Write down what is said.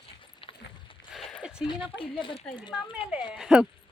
ಚೀನಪ್ಪ ಇಲ್ಲೇ ಬರ್ತಾ ಇದ್ವಿ.